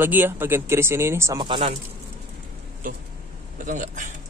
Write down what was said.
Lagi ya bagian kiri sini nih sama kanan. Tuh, betul nggak?